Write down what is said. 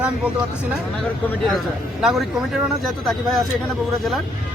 আমি বলতে পারতেছি না, নাগরিক কমিটিরও না, যেহেতু তাকি ভাই আছে এখানে বগুড়া জেলার।